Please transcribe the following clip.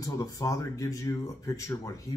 Until the Father gives you a picture of what he